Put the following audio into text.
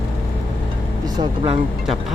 พี่ซอนกำลังจับภ